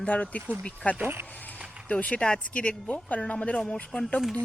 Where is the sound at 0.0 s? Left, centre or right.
Left.